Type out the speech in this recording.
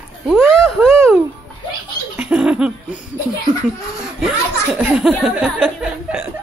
Woohoo!